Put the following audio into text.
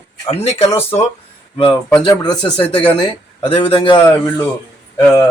అన్ని కలర్స్తో పంజాబీ డ్రెస్సెస్ అయితే కానీ, అదేవిధంగా వీళ్ళు.